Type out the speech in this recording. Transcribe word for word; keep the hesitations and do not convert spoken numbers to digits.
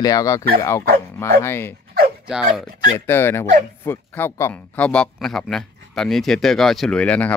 แล้วก็คือเอากล่องมาให้เจ้าเทียเตอร์นะครับผมฝึกเข้ากล่องเข้าบล็อกนะครับนะตอนนี้เทียเตอร์ก็ฉลุยแล้วนะครับ